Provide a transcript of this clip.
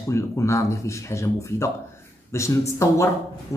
كل نهار ندير فيه شي حاجة مفيدة باش نتطور.